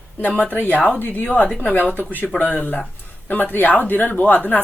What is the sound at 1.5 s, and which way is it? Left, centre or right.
Speech, left.